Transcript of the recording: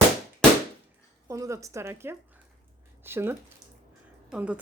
Onu da tutarak yap. Şunu. Onu da.